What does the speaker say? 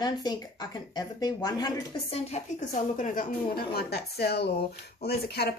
Don't think I can ever be 100% happy because I look at it and go, oh, I don't like that cell, or well, there's a caterpillar.